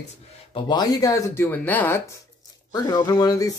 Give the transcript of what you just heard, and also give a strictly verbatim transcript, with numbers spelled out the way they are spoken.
But while you guys are doing that, we're gonna open one of these.